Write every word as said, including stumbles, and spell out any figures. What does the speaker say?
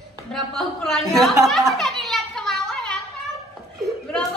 Berapa ukurannya? Aku jadi lihat ke bawah ya kan? Berapa?